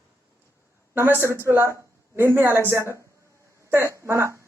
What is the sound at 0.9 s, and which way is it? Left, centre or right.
A man's voice, right.